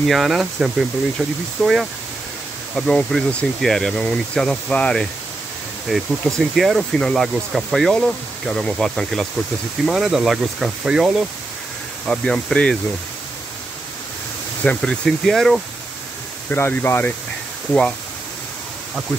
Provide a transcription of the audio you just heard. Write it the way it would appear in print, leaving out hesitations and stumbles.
Sempre in provincia di Pistoia. Abbiamo preso sentieri, abbiamo iniziato a fare tutto sentiero fino al lago Scaffaiolo, che abbiamo fatto anche la scorsa settimana. Dal lago Scaffaiolo abbiamo preso sempre il sentiero per arrivare qua a questo.